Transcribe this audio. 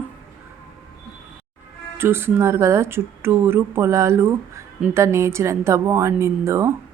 చూస్తున్నారు కదా, చుట్టూరు పొలాలు, ఎంత నేచర్ ఎంత బాగుండిందో.